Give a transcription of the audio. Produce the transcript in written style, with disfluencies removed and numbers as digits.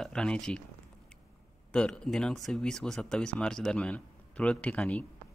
राहण्याची, तर दिनांक 26 व 27 मार्च दरम्यान तुरळक ठिकाणी.